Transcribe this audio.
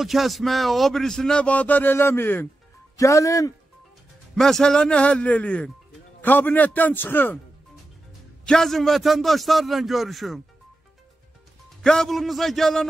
Kəsməyə, o birisinə vadar eləməyin. Gəlin, məsələni həll eləyin. Kabinetdən çıxın. Gəzin, vətəndaşlarla görüşün. Qəbulunuza gələn.